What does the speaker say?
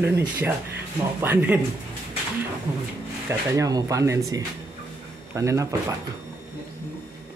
Indonesia mau panen. Katanya mau panen sih. Panen apa, Pak?